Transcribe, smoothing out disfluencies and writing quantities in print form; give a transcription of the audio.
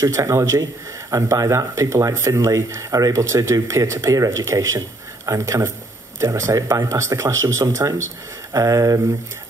Through technology, and by that, people like Finley are able to do peer-to-peer education and kind of, dare I say it, bypass the classroom sometimes.